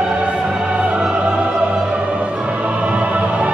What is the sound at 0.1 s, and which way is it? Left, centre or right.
Music, right.